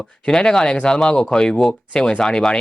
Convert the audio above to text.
United ကလည်းကစားသမားကိုခေါ်ယူဖို့စိတ်ဝင်စားနေပါတယ်။